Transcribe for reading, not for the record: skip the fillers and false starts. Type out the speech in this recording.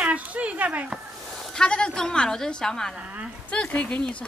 试一下呗。它这个是中码的，这是小码的。啊，这个可以给你吃。